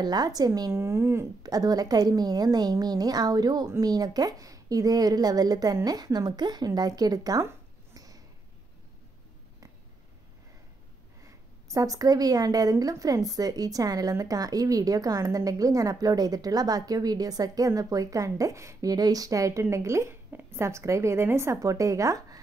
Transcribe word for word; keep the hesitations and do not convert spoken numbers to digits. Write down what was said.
ചെമ്മീൻ, അതുപോലെ കരിമീൻ, നെയ്മീൻ, ആ ഒരു മീനൊക്കെ ഇതേ ഒരു ലെവലിൽ തന്നെ നമുക്ക് ഉണ്ടാക്കിയെടുക്കാം. സബ്സ്ക്രൈബ് ചെയ്യാണ്ട് ഏതെങ്കിലും ഫ്രണ്ട്സ് ഈ ചാനലൊന്ന് കാ ഈ വീഡിയോ കാണുന്നുണ്ടെങ്കിൽ ഞാൻ അപ്ലോഡ് ചെയ്തിട്ടുള്ള ബാക്കിയോ വീഡിയോസൊക്കെ ഒന്ന് പോയി കണ്ട് വീഡിയോ ഇഷ്ടമായിട്ടുണ്ടെങ്കിൽ സബ്സ്ക്രൈബ് ചെയ്തതിനെ സപ്പോർട്ട് ചെയ്യുക.